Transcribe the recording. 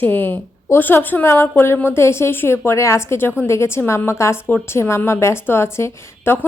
ও সবসময় আমার কোলের মধ্যে এসেই শুয়ে পড়ে। আজকে যখন দেখেছে মাম্মা কাজ করছে, মাম্মা ব্যস্ত আছে, তখন।